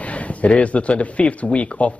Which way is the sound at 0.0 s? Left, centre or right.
Left.